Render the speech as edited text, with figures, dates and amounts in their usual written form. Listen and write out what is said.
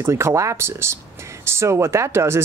Collapses. So what that does is